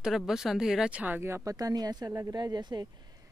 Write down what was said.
तरफ बस अंधेरा छा गया, पता नहीं ऐसा लग रहा है जैसे।